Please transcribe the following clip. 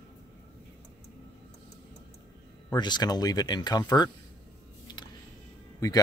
We're just going to leave it in comfort. We've got